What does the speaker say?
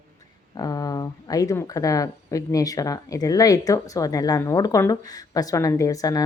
ಐದು ಮುಖದ ವಿಘ್ನೇಶ್ವರ ಇದೆಲ್ಲ ಇತ್ತು. ಸೊ ಅದನ್ನೆಲ್ಲ ನೋಡಿಕೊಂಡು ಬಸವಣ್ಣನ ದೇವಸ್ಥಾನ.